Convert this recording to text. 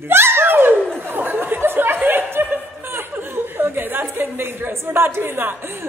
Okay, that's getting dangerous. We're not doing that.